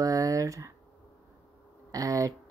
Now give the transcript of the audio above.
At.